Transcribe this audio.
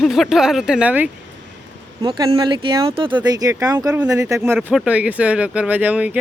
Photo હારું તેને આવી. મકાન માલિક અહીંયા આવતો હતો તો કે કામ કરવું ને નહીં તક મારે ફોટો કે કરવા જવું કે.